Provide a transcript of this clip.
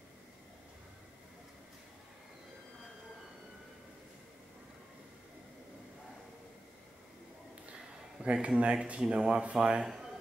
Okay, connecting the Wi-Fi.